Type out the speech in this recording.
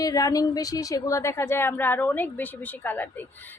Running বেশি, সেগুলো দেখা যায় আমরা আরও অনেক বেশি বেশি কালার দিই।